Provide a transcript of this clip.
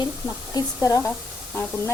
नक्कीच करा. आणि पुन्हा.